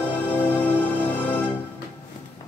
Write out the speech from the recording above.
(no speech)